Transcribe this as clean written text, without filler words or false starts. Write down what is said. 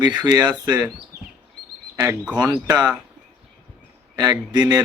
শুয়ে আছে 1 ঘন্টা একদিনের।